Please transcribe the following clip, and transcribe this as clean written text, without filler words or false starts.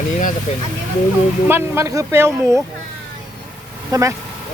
อันนี้น่าจะเป็นหมู มันคือเปลวหมู ใช่ไหม?